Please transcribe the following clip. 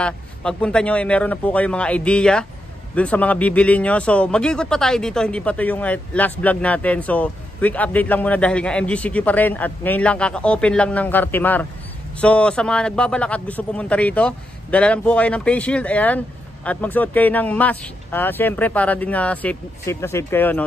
Pagpunta nyo, eh, meron na po kayo mga idea dun sa mga bibili nyo. So mag-ikot pa tayo dito, hindi pa to yung last vlog natin. So quick update lang muna dahil nga MGCQ pa rin at ngayon lang kaka-open lang ng Cartimar. So sa mga nagbabalak at gusto pumunta rito, dala lang po kayo ng face shield, ayan. At magsuot kayo ng mask, syempre para din na safe na safe kayo, no?